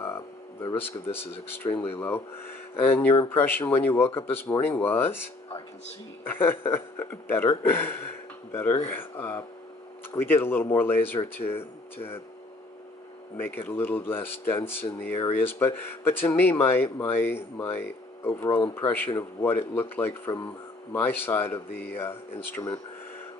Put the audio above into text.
The risk of this is extremely low. And your impression when you woke up this morning was? I can see. Better. Better. We did a little more laser to make it a little less dense in the areas, but to me, my overall impression of what it looked like from my side of the instrument